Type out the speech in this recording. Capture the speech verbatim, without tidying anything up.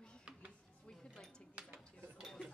We could like take these out too.